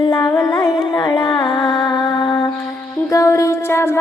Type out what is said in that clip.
लावलाय लळा गौरीच्या.